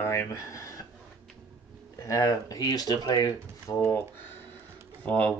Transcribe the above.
He used to play for.